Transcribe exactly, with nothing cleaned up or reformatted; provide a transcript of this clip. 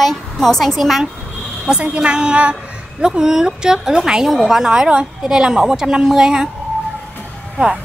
Đây, màu xanh xi măng. Màu xanh xi măng lúc lúc trước lúc nãy Nhung cũng có nói rồi. Thì đây là mẫu một trăm năm mươi ha. Rồi.